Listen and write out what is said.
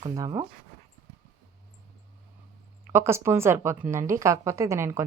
ఒక స్పూన్ సరిపోతుందండి. కాకపోతే ఇది నేను కొంచెం.